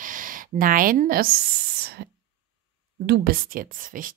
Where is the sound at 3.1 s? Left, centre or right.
Right.